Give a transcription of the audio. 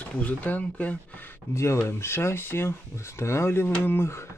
Пузо танка, делаем шасси, устанавливаем их.